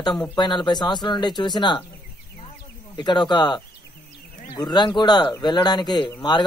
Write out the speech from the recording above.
గత 30-40 సంవత్సరాల నుండి చూసిన ఇక్కడ ఒక గుర్రం కూడా వెళ్ళడానికి మార్గం.